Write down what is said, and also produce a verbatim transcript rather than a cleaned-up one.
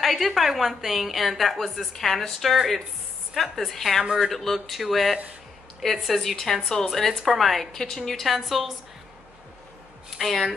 I did buy one thing, and that was this canister. It's got this hammered look to it. It says utensils, and it's for my kitchen utensils. And